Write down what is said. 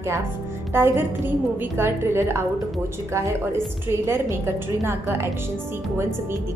Kaif. Tiger 3 movie का trailer out हो चुका है और इस ट्रेलर में कटरीना का एक्शन सीक्वेंस भी।